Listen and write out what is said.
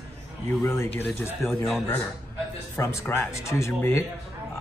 You really get to just build your own burger from scratch. Choose your meat.